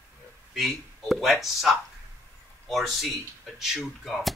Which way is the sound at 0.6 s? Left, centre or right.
Centre.